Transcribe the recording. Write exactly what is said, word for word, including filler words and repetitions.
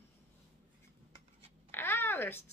Ah, they're